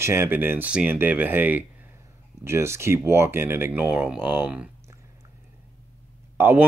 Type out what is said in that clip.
Champ, and then seeing David Haye just keep walking and ignore him. I